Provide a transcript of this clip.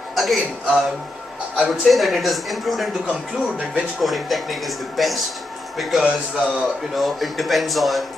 Again, I would say that it is imprudent to conclude that which coding technique is the best, because it depends on